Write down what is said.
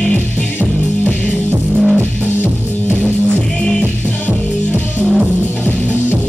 (no speech)